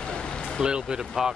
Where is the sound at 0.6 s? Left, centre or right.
Centre.